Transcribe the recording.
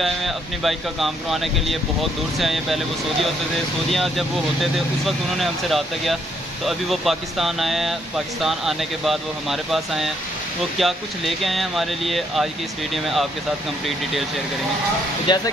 आए हैं अपनी बाइक का काम करवाने के लिए, बहुत दूर से आए हैं। पहले वो सऊदीया होते थे, सऊदीया जब वो होते थे उस वक्त उन्होंने हमसे राब्ता किया, तो अभी वो पाकिस्तान आए हैं। पाकिस्तान आने के बाद वो हमारे पास आए हैं। वो क्या कुछ लेके आए हैं हमारे लिए, आज की इस वीडियो में आपके साथ complete detail share करेंगे। तो जैसा।